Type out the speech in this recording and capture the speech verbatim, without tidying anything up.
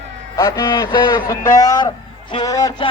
अतिशय सुंदर शेवटच्या.